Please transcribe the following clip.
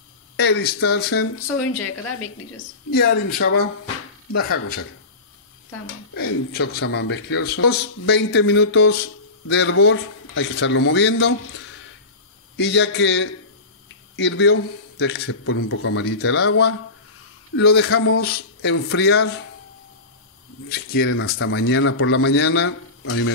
Eğer istersen Soğuyuncaya kadar bekleyeceğiz. Yarın sabah daha güzel. Tamam. En çok zaman bekliyorsun. 20 minutos de hervor, hay que estarlo moviendo. Y ya que hirvió, ya que se pone un poco amarillita el agua, lo dejamos enfriar. Si quieren hasta mañana por la mañana. A mí me